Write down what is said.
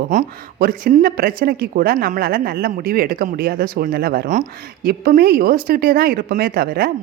ஒரு சின்ன பிரச்சனைக்கு கூட நம்மளால் நல்ல முடிவு எடுக்க முடியாத சூழ்நிலை வரும். எப்பவுமே யோசிச்சுக்கிட்டே தான் இருப்போமே தவிர.